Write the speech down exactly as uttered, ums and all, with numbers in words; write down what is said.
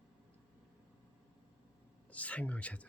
생명체들.